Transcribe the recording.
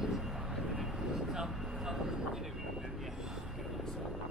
And then tell them what you're doing, and then yeah, get a little.